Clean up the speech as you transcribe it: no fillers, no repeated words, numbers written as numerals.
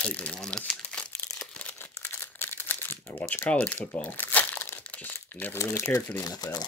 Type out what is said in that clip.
completely honest. I watch college football. Just never really cared for the NFL.